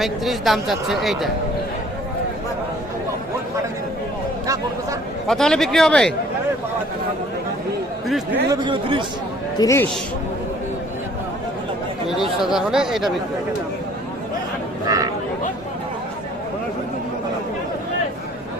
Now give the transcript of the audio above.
35 দাম চাচ্ছে এইটা। কত হলে বিক্রি হবে? 30 30। 30,000 হলে এটা বিক্রি হবে।